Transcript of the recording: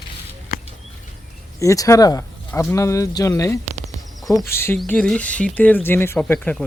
এছাড়া আপনাদের জন্যে খুব শিগগিরই শীতের জিনিস অপেক্ষা করছে।